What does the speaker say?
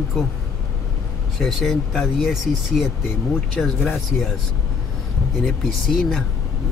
6017. Muchas gracias. Tiene piscina.